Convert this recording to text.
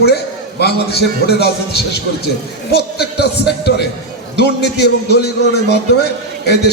করে বাংলাদেশের ভোটের রাজনীতি শেষ করেছে। প্রত্যেকটা সেক্টরে দুর্নীতি এবং দলীয়করণের মাধ্যমে।